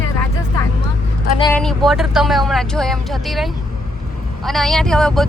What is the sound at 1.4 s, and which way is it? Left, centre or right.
Speech, centre.